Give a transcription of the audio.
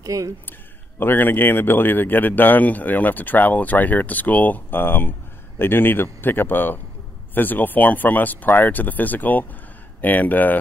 Gain? Well, they're going to gain the ability to get it done. They don't have to travel. It's right here at the school. They do need to pick up a physical form from us prior to the physical, and